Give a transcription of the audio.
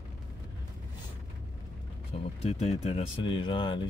Ça va peut-être intéresser les gens à aller.